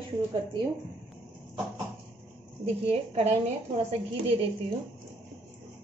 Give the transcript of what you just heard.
शुरू करती हूँ। देखिए, कढ़ाई में थोड़ा सा घी दे देती हूँ।